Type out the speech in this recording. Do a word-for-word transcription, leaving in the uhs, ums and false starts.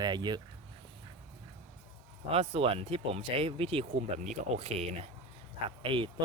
เยอะ เพราะส่วนที่ผมใช้วิธีคุมแบบนี้ก็โอเคนะ ผักไอ้